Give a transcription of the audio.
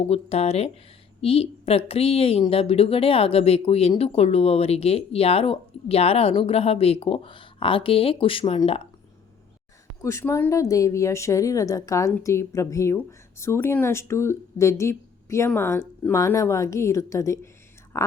ಹೋಗುತ್ತಾರೆ. ಈ ಪ್ರಕ್ರಿಯೆಯಿಂದ ಬಿಡುಗಡೆ ಆಗಬೇಕು ಎಂದುಕೊಳ್ಳುವವರಿಗೆ ಯಾರ ಅನುಗ್ರಹ ಬೇಕೋ ಆಕೆಯೇ ಕೂಷ್ಮಾಂಡ. ಕೂಷ್ಮಾಂಡ ದೇವಿಯ ಶರೀರದ ಕಾಂತಿ ಪ್ರಭೆಯು ಸೂರ್ಯನಷ್ಟು ದೇದೀಪ್ಯಮಾನವಾಗಿ ಇರುತ್ತದೆ.